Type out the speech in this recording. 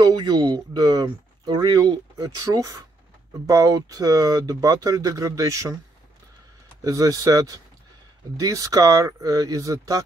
Show you the real truth about the battery degradation. As I said, this car is a